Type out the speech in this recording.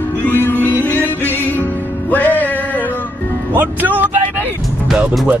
Who you need me to be? Well, On tour, baby! Melbourne weather.